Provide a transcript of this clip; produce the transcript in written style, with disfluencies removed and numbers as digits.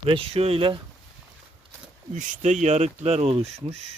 Ve şöyle üstte yarıklar oluşmuş.